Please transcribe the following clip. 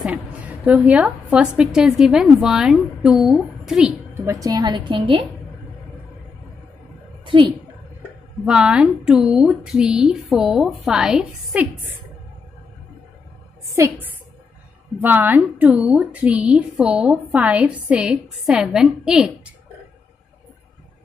हैं। तो here first picture is given 1 2 3, तो बच्चे यहाँ लिखेंगे 3। 1 2 3 4 5 6 6 1 2 3 4 5 6 7 8।